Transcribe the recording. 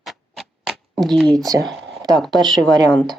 діється. Так, перший варіант.